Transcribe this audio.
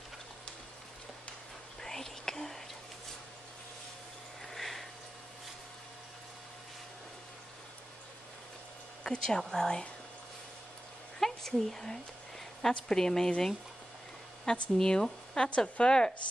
Pretty good. Good job, Lily. Hi, sweetheart. That's pretty amazing. That's new. That's a first.